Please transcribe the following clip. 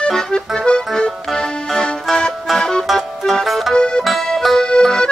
(no speech)